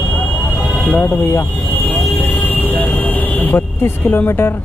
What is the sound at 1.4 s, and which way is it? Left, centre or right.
Vehicle, left.